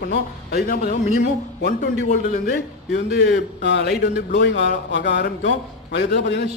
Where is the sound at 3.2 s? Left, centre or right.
Left.